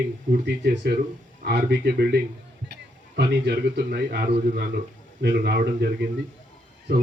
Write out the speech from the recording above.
పూర్తి చేశారు. RBK building పని జరుగుతున్నాయి. ఆ రోజు నేను రావడం జరిగింది. సో.